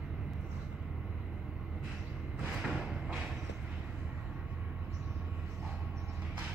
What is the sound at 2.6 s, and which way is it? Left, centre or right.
Music, centre.